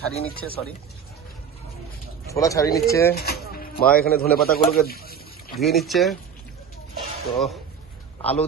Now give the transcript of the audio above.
ছাড়িয়ে নিচ্ছে, সরি, ছোলা ছাড়িয়ে নিচ্ছে। মা এখানে ধনে পাতাগুলোকে ধুয়ে নিচ্ছে। তো আলু।